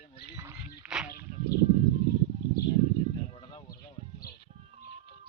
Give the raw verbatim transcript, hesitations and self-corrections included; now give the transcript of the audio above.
ಹೊಡೆದ ಹೊಡೆದ.